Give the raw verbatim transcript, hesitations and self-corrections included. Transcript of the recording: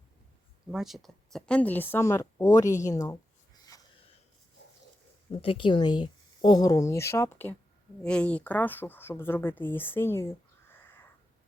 Бачите, це Endless Summer оригінал. Такі в неї огромні шапки. Я її крашу, щоб зробити її синьою.